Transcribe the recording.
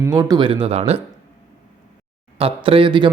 ഇങ്ങോട്ട് വരുന്നതാണ്. അത്രയധികം.